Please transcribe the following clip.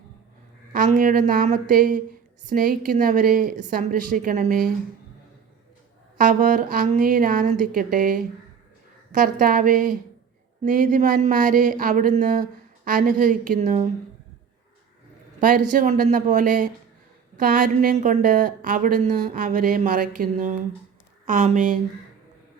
അങ്ങയുടെ നാമത്തെ സ്നേഹിക്കുന്നവരെ സംരക്ഷിക്കണമേ. അവർ അങ്ങയിൽ ആനന്ദിക്കട്ടെ. കർത്താവേ, നീതിമാന്മാരെ അവിടുന്ന് അനുഗ്രഹിക്കുന്നു. പരിച കൊണ്ടെന്ന പോലെ കാരുണ്യം കൊണ്ട് അവിടുന്ന് അവരെ മറയ്ക്കുന്നു. ആമേൻ.